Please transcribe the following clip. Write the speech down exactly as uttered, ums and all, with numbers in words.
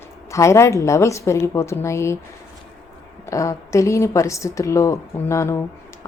Thyroid levels పెరిగిపోతున్నాయి, తెలియని పరిస్థితుల్లో ఉన్నాను.